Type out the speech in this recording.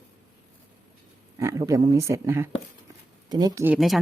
ลบเหลี่ยมมุมนี้เสร็จนะคะ ทีนี้กลีบในชั้น